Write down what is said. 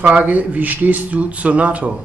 Frage, wie stehst du zur NATO?